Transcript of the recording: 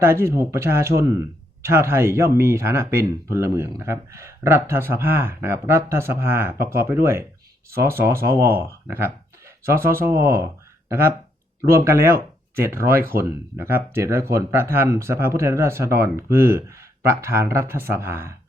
ตรา 26 ประชาชน ชาวไทยย่อมมีฐานะเป็นพลเมืองนะครับ รัฐสภานะครับ รัฐสภาประกอบไปด้วย สสสวนะครับ สสสวนะครับ รวมกันแล้ว 700 คนนะครับ 700 คน ประธานสภาผู้แทนราษฎรคือประธานรัฐสภา